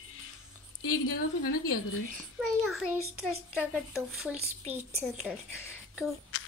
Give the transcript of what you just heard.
एक जगह पे ना किया करें। मैं यहाँ इस तरह करता हूँ फुल स्पीड से। तो।